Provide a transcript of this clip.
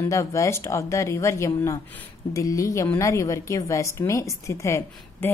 The west of the river Yamuna. Delhi Yamuna river के waste में स्थित है।